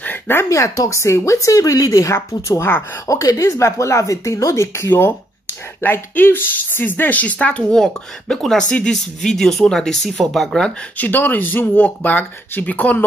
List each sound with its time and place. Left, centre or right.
0.0 s a sound: left
0.5 s speech: left; by 10.7 s centre
11.0 s speech: left